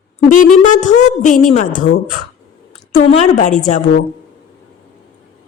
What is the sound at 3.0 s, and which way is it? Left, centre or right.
Speech, left.